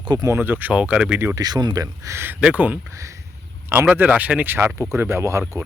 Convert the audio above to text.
খুব মনোযোগ সহকারে ভিডিওটি শুনবেন। দেখুন, আমরা যে রাসায়নিক সার পুকুরে ব্যবহার করি।